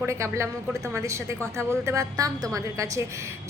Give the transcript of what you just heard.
করে ক্যাবলামো করে তোমাদের সাথে কথা বলতে পারতাম, তোমাদের কাছে।